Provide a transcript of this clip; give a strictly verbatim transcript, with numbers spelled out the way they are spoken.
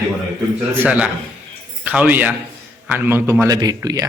चला खाऊया आणि मग तुम्हाला भेटूया.